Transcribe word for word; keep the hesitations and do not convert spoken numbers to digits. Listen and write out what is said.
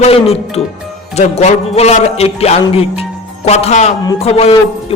নৃত্য, যা গল্প বলার একটি আঙ্গিক, কথা, মুখাবয়ব।